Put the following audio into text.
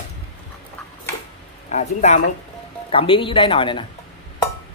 Chúng ta muốn cảm biến dưới đáy nồi này nè.